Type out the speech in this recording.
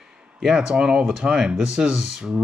Yeah, it's on all the time. This is